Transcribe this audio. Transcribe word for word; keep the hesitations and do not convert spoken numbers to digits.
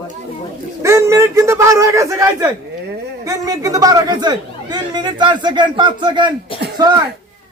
তিন মিনিট কিন্তু পার হয়ে গেছে গাইছে, তিন মিনিট কিন্তু পার হয়ে গেছে। তিন মিনিট চার সেকেন্ড, পাঁচ সেকেন্ড, ছয়।